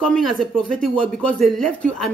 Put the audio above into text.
Coming as a prophetic word because they left you.